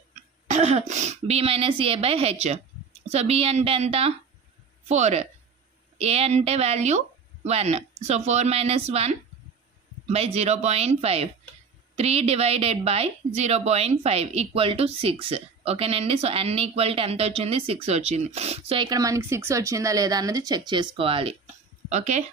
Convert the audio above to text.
B minus A by H. So B అంటే ఎంత? 4. ఏ అంటే value 1. So 4 minus 1 by 0.5, 3 divided by 0.5 equal to 6. ఓకేనండి. So N equal to ఎంత వచ్చింది? 6 వచ్చింది. సో ఇక్కడ మనకి 6 వచ్చిందా లేదా అన్నది చెక్ చేసుకోవాలి. ఓకే.